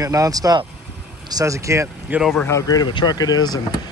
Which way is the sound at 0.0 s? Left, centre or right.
Right.